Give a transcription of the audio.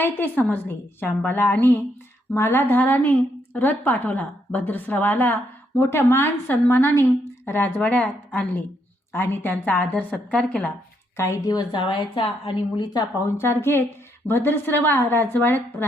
ते समजले. शांबाला आणि मालाधाराने रथ पाठवला. भद्रश्रवाला मोठ्या मान सन्मानाने राजवाड्यात आणले आणि त्यांचा आदर सत्कार केला. काही दिवस जावयाचा आणि मुलीचा पाहुणचार घेत भद्रश्रवा राजवाड्यात.